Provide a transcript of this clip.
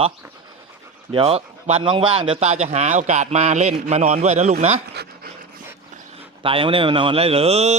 เดี๋ยววันว่างๆเดี๋ยวตาจะหาโอกาสมาเล่นมานอนด้วยนะลูกนะ ตายังไม่ได้มานอนเลยเล